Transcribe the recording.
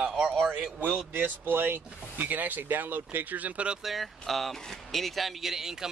Or it will display. You can actually download pictures and put up there. Anytime you get an incoming